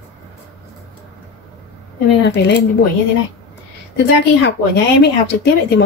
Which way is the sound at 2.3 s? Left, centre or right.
Left.